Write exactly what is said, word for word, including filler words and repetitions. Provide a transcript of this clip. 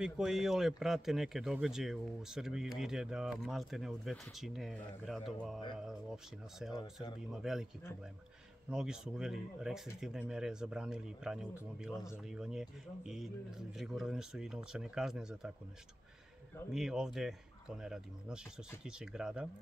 Koji iole prate neke događaje u Srbiji vide da maltene u dve trećine gradova, opština, sela u Srbiji ima velikih problema. Mnogi su uveli restriktivne mere, zabranili pranje automobila, zalivanje i rigorozne su i novčane kazne za tako nešto. Mi ovde to ne radimo. Znači, što se tiče grada,